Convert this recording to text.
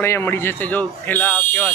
અહીંયા મળી જશે. જો થેલા કેવા.